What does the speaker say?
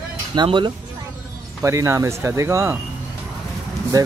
नाम बोलो। परी नाम है इसका, देखो। हाँ।